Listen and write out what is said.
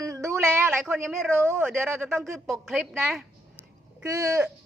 รู้แล้วหลายคนยังไม่รู้ เดี๋ยวเราจะต้องขึ้นปกคลิปนะ คือ